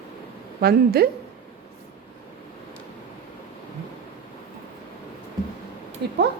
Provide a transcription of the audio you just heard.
வந்து இப்போ.